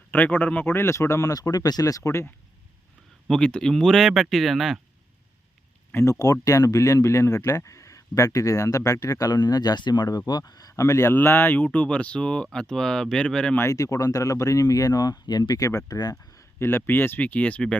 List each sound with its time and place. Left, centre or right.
0.1 s speech: left
3.2 s speech: centre
5.9 s speech: left; by 13.6 s centre
13.6 s speech: left
16.6 s speech: left